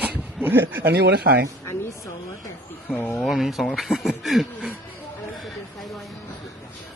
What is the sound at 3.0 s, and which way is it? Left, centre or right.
Speech, centre.